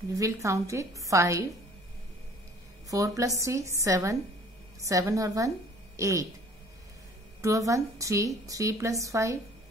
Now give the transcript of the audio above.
We will count it. 5, 4 plus 3, 7, 7 और 1, 8, 2 और 1, 3, 3 plus 5.